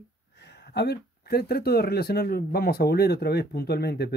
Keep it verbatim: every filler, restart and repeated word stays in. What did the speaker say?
A ver, trato de relacionarlo, vamos a volver otra vez puntualmente, pero